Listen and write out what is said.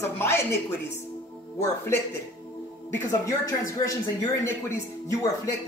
Of my iniquities were afflicted. Because of your transgressions and your iniquities, you were afflicted.